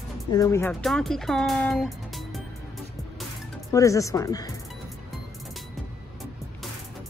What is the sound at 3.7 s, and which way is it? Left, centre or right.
Speech, centre.